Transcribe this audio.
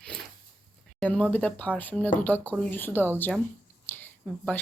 Yanıma bir de parfümle dudak koruyucusu da alacağım.